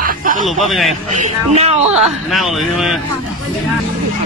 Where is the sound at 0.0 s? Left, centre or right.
Right.